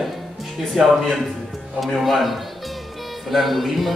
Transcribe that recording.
Especialmente ao meu mano Fernando Lima.